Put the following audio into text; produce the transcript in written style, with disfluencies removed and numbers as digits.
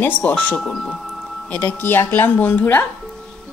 স্পর্শ করব। এটা কি আঁকলাম বন্ধুরা?